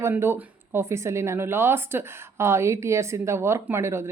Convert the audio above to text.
ಒಂದು ಆಫೀಸಲ್ಲಿ ನಾನು ಲಾಸ್ಟ್ 8 ಇಯರ್ಸಿಂದ ವರ್ಕ್ ಮಾಡಿರೋದ್ರಿಂದ.